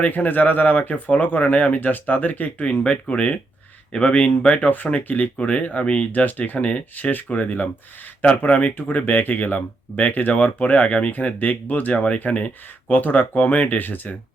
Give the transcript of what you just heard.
এখানে যারা যারা আমাকে ফলো করে নাই, আমি জাস্ট তাদেরকে একটু ইনভাইট করে এভাবে ইনভাইট অপশনে ক্লিক করে আমি জাস্ট এখানে শেষ করে দিলাম। তারপরে আমি একটু করে ব্যাকে গেলাম। ব্যাকে যাওয়ার পরে আগে আমি এখানে দেখব যে আমার এখানে কতটা কমেন্ট এসেছে।